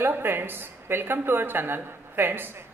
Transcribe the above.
Hello friends, welcome to our channel. Friends,